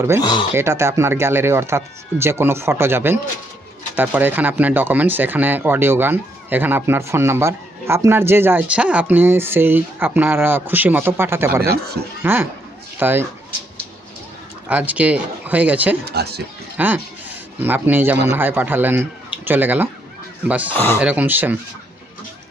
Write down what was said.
করবেন। এটাতে আপনার গ্যালারি অর্থাৎ যে কোনো ফটো যাবেন। তারপরে এখানে আপনার ডকুমেন্টস, এখানে অডিও গান, এখানে আপনার ফোন নাম্বার, আপনার যে যা ইচ্ছা আপনি সেই আপনার খুশি মতো পাঠাতে পারবেন। হ্যাঁ, তাই আজকে হয়ে গেছে। আসছি। হ্যাঁ, আপনি যেমন হাই পাঠালেন চলে গেল, বাস এরকম সেম।